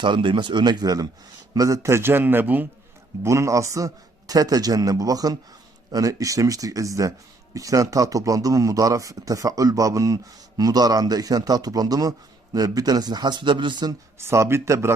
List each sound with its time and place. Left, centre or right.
0.0 s speech: right
1.5 s a man's voice: right
3.2 s a man's voice: right
14.2 s speech: right